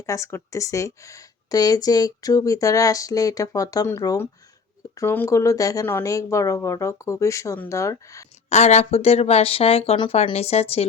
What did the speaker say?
কাজ করতেছে। তো এই যে একটু ভিতরে আসলে এটা প্রথম রুম। রুমগুলো দেখেন অনেক বড় বড়, খুবই সুন্দর। আর আপুদের বাসায় কোনো ফার্নিচার ছিল।